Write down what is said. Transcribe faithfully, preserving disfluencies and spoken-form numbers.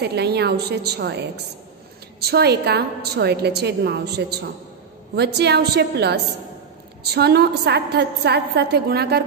એટલે અહીંયા આવશે છ એક્સ. છ એકા છ એટલે છેદમાં આવશે છ, વચ્ચે આવશે પ્લસ છનો સાત સાત સાથે ગુણાકાર.